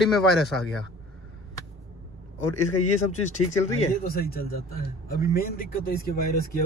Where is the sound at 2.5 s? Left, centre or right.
Left.